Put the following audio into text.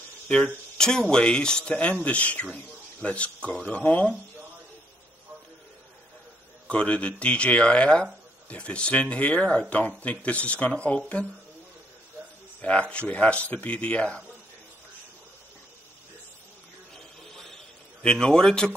There are two ways to end the stream. Let's go to home. Go to the DJI app. If it's in here, I don't think this is going to open. It actually has to be the app. In order to